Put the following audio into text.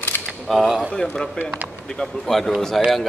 Itu yang berapa yang dikabulkan? Waduh, saya nggak.